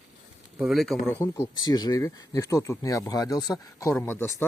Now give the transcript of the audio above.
По великому рахунку всі живі, ніхто тут не обгадився, корма достатньо.